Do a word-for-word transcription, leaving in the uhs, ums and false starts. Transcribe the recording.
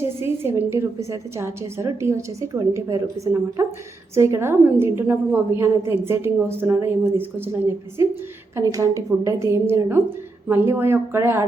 వచ్చేసి seventy rupees అయితే charge చేశారు. టీ వచ్చేసి twenty five rupees అనమాట. సో ఇక్కడ మేము తింటున్నప్పుడు మా విహాన్ అయితే ఎగ్జైటింగ్గా వస్తున్నాడు, ఏమో తీసుకొచ్చాడని చెప్పేసి. కానీ ఇట్లాంటి ఫుడ్ అయితే ఏం తినడు. మళ్ళీ పోయి ఒక్కడే.